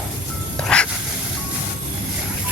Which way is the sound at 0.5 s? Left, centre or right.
Centre.